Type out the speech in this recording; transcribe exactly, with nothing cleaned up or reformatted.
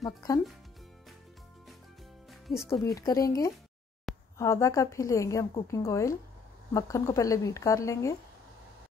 मक्खन। इसको बीट करेंगे। आधा कप ही लेंगे हम कुकिंग ऑयल। मक्खन को पहले बीट कर लेंगे।